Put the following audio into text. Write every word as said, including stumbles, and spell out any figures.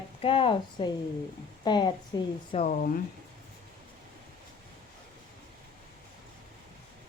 เก้าสี่แปดสี่สอง